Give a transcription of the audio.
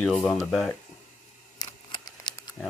Sealed on the back. Now